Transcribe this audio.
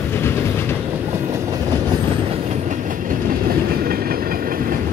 (no speech)